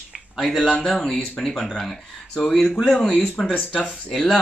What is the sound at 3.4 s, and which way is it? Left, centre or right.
Speech, centre.